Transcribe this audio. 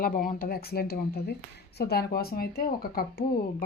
బాగుంటుంది, ఎక్సలెంట్గా ఉంటుంది. సో దానికోసం అయితే ఒక కప్పు.